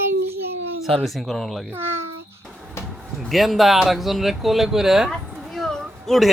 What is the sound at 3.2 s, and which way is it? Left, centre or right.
Speech, centre.